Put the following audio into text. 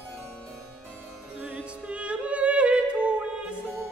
Et Spiritui.